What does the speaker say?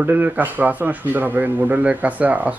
গোল্ডেনের কাজ করা আছে, অনেক সুন্দর হবে। গোল্ডেনের কাছে।